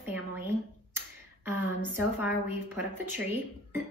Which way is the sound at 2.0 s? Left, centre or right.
Centre.